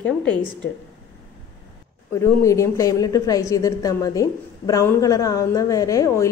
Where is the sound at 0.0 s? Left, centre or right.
Centre.